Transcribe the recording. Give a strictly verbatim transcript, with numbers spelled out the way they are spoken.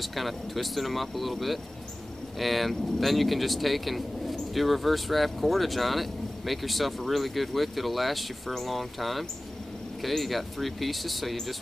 Just kind of twisting them up a little bit, and then you can just take and do reverse wrap cordage on it. Make yourself a really good wick that'll last you for a long time. Okay, you got three pieces, so you just